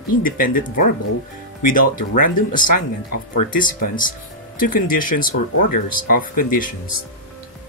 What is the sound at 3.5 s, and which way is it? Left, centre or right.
Speech, left.